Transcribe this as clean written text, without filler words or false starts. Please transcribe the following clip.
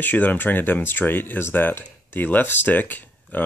Issue that I'm trying to demonstrate is that the left stick,